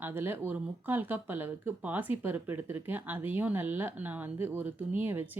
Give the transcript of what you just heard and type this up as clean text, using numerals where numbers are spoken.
அதில் ஒரு 3/4 கப் அளவுக்கு பாசிப்பருப்பு எடுத்திருக்கேன். அதையும் நல்லா நான் வந்து ஒரு துணியை வச்சு.